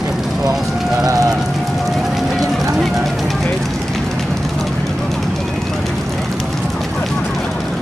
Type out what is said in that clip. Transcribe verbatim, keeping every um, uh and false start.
Vamos a entrar a...